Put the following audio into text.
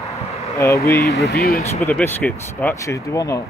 We reviewing some of the biscuits. Actually, the one.